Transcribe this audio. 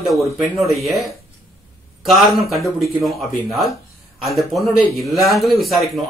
ஒரு பெண்ணுடைய காரணம் கண்டுபிடிக்கணும் அப்படின்னா அந்த பொண்ணுடைய எல்லாங்களும் விசாரிக்கணும்.